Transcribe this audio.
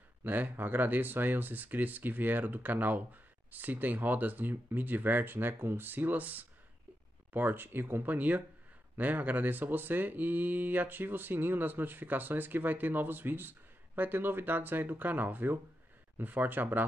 Né? Agradeço aí os inscritos que vieram do canal Se Tem Rodas Me Diverte, né? Com Silas, Porte e companhia, né? Agradeço a você e ative o sininho nas notificações que vai ter novos vídeos, vai ter novidades aí do canal, viu? Um forte abraço.